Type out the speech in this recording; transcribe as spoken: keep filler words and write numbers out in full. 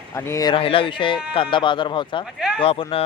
आणि राहिला विषय कांदा बाजारभावचा, तो आपण.